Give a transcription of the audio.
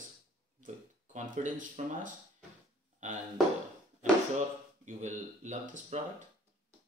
With confidence from us, and I'm sure you will love this product.